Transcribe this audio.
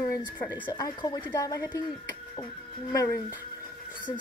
Maroon's pretty, so I can't wait to dye my hair pink. Oh, maroon. Since